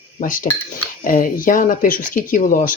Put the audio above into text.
Бачите, я напишу, скільки в ложки.